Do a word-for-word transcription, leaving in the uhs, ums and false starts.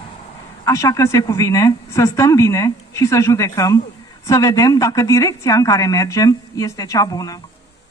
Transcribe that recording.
Așa că se cuvine să stăm bine și să judecăm, să vedem dacă direcția în care mergem este cea bună.